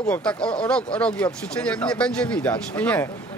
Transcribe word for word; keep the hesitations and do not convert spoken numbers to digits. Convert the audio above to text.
Tak o, o, rogi o przyczynie nie będzie widać. Nie.